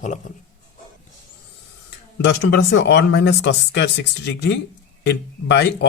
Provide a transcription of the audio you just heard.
ফলাফল। 10 নম্বর আছে 1 minus cos square 60 degree by.